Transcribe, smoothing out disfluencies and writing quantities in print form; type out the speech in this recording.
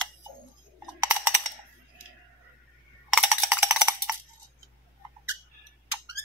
(no speech)